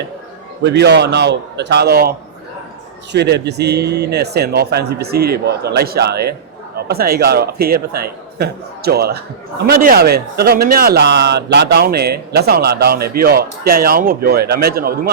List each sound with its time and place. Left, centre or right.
0.6 s a man's voice: right